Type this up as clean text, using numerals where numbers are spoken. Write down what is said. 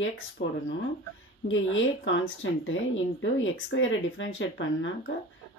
X போடணும். இங்கே ஏ constant into X ஸ்கொயரை டிஃப்ரென்ஷியேட் பண்ணாக்கா.